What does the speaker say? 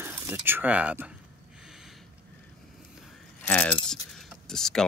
The trap has the